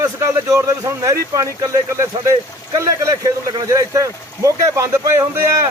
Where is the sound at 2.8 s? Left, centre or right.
Right.